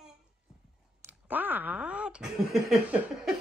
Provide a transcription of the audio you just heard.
Dad.